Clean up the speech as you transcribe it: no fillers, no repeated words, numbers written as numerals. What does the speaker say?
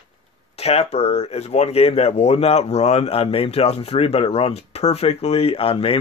Tapper is one game that will not run on MAME 2003, but it runs perfectly on MAME.